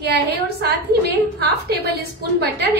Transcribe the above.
गया है और साथ ही में half table spoon butter.